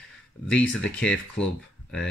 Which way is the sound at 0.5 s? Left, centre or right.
Centre.